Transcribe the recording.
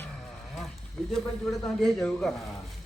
વિજયભાઈ જોડે તમે બે જવું કા.